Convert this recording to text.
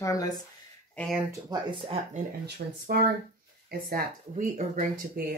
Timeless. And what is happening and transpiring is that we are going to be